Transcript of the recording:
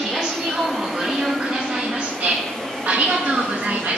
東日本をご利用くださいましてありがとうございます。